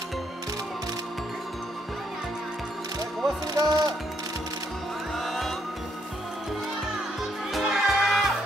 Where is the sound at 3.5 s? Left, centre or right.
Right.